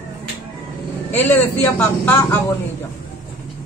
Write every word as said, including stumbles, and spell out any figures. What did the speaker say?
Él le decía papá a Bonilla.